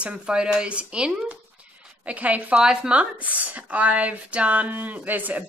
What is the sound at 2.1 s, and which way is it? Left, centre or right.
Speech, right.